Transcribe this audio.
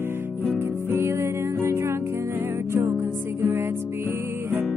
You can feel it in the drunken air, choke on cigarettes, be happy.